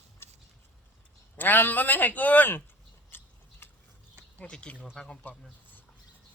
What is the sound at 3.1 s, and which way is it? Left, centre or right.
Biting, left.